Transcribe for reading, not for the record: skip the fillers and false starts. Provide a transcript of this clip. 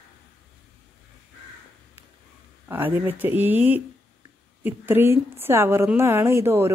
ആദ്യം വെച്ച ഈ ഇത്രയും ചവർന്നാണ് ഇത്.